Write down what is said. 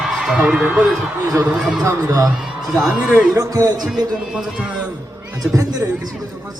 다 우리 멤버들 덕분이죠. 너무 감사합니다. 진짜 아미를 이렇게 챙겨주는 콘서트는, 제 팬들을 이렇게 챙겨주는 콘서트.